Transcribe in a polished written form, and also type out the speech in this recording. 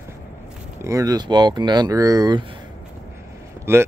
We're just walking down the road. Let